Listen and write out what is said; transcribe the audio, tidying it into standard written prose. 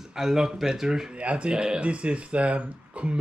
A lot better. I think this is.